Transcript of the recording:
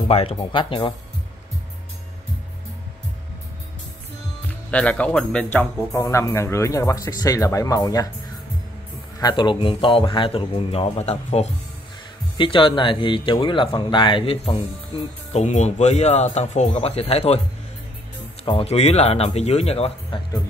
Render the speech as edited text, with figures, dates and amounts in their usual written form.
Bày trong phòng khách nha các bác. Đây là cấu hình bên trong của con 5500 nha các bác, sexy là 7 màu nha. Hai tụ lục nguồn to và hai tụ lục nguồn nhỏ và tăng phô. Phía trên này thì chủ yếu là phần đài với phần tụ nguồn với tăng phô các bác sẽ thấy thôi. Còn chủ yếu là nằm phía dưới nha các bác. Đây,